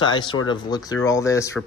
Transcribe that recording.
I sort of look through all this for